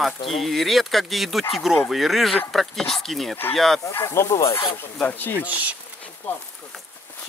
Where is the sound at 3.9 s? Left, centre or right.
Left.